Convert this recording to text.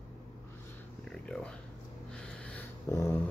There we go.